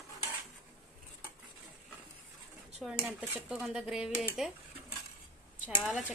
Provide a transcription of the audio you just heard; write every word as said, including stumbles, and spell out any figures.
చూడండి ఎంత చిక్కగా ఉందో గ్రేవీ అయితే, చాలా.